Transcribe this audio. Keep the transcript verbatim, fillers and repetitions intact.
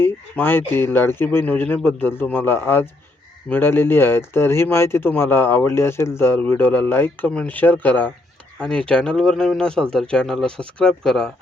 माहिती लाडकी बहीण योजनेबद्दल तुम्हाला आज मिळालेली आहे. तर ही माहिती तुम्हाला आवडली असेल तर व्हिडिओला like, comment, share करा आणि चॅनलवर नवीन असाल तर चॅनलला सबस्क्राईब करा.